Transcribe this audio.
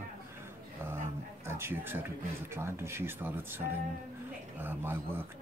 And she accepted me as a client, and she started selling my work.